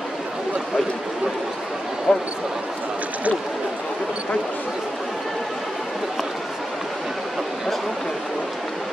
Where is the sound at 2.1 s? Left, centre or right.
Left.